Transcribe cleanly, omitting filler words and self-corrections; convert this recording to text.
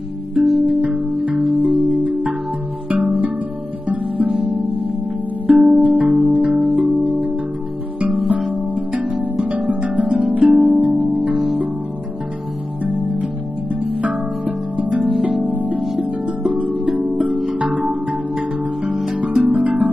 (no speech)